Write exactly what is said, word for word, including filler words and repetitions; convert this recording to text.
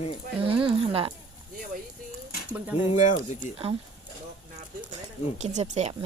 อืมหั่นละ เบิ่งจัง หุงแล้วตะกี้ เอา กินแซ่บๆ.